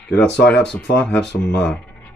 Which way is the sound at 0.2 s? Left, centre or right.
Centre.